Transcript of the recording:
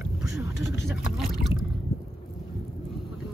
不是啊，这是个指甲红啊。